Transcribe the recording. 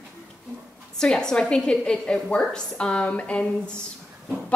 So yeah, so I think it works, and.